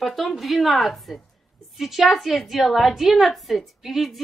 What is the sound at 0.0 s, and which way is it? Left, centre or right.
A woman's voice, centre.